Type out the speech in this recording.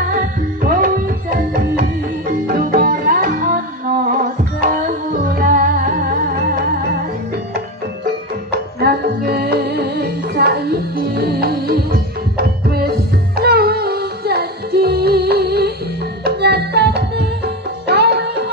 Kowe janji lunga ra ono sewulan, nanging saiki wis luwih janji nyatane kowe.